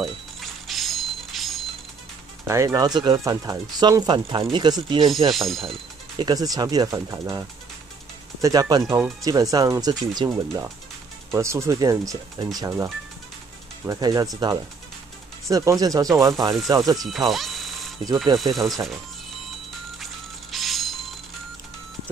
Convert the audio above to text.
来，然后这个反弹，双反弹，一个是敌人间的反弹，一个是墙壁的反弹啊，再加贯通，基本上这局已经稳了，我的输出一定很强很强了。我们来看一下知道了。这个弓箭传送玩法，你只要这几套，你就会变得非常强了。